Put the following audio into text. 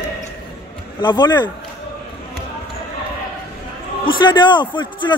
À la volée. Pousse-le dehors, faut que tu le